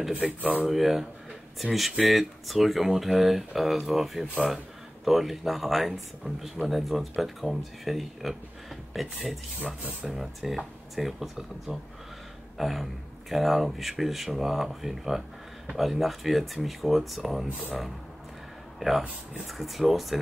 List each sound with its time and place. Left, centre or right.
0.1 s speech: right
0.7 s speech: centre
12.5 s a sound: centre
13.3 s speech: centre
18.8 s speech: centre